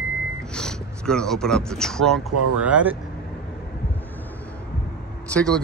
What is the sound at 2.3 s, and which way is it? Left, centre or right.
Speech, right.